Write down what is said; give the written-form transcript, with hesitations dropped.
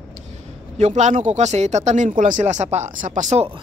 Yung plano ko kasi, itatanim ko lang sila sa paso.